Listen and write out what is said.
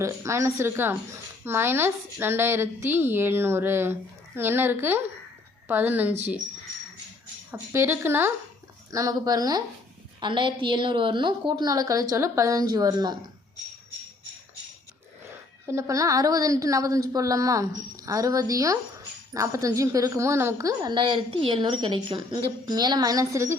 Minus இருக்கா? Minus 2700. இங்கே என்ன இருக்குது? 15. பெருக்குனா நமக்கு பாருங்கள், 2700 வரணும். கூட்டினால கழிச்சாலும் 15 வரணும். என்ன பண்ணலாம்? 60 இன்ட்டு 45 போடலாமா? 60ஐயும் 45ஐயும் பெருக்கும் போது நமக்கு 2700 கிடைக்கும். இங்கே மேலே மைனஸ் இருக்குது.